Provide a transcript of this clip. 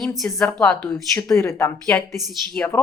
Німці з зарплатою в 4-5 тисяч євро.